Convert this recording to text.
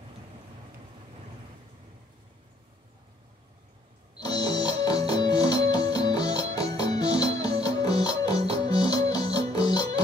(no speech)